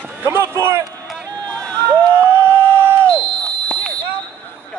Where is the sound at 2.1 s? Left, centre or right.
Right.